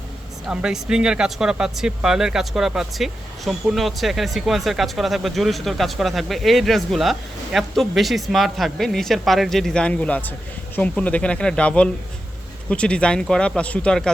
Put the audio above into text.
আমরা স্প্রিংয়ের কাজ করা পাচ্ছি, পার্লের কাজ করা পাচ্ছি, সম্পূর্ণ হচ্ছে এখানে সিকোয়েন্সের কাজ করা থাকবে, জরি সুতোর কাজ করা থাকবে। এই ড্রেসগুলা এত বেশি স্মার্ট থাকবে। নিচের পাড়ের যে ডিজাইনগুলো আছে সম্পূর্ণ দেখেন, এখানে ডাবল কুচি ডিজাইন করা প্লাস সুতার কাজ।